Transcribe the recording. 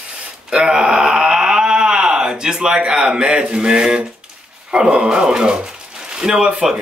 Ah, just like I imagined, man. Hold on, I don't know. You know what? Fuck it.